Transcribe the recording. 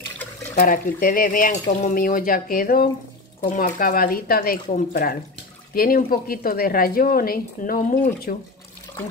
Para que ustedes vean cómo mi olla quedó, como acabadita de comprar. Tiene un poquito de rayones, no mucho, un